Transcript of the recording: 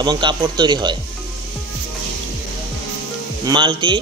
এবং কাপড় তৈরি হয়। মাল্টি।